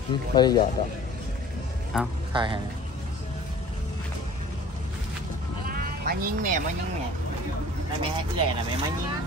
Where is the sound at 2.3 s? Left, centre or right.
Centre.